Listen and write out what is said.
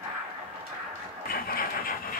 (no speech)